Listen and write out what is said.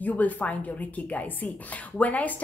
You will find your Ikigai. See, when I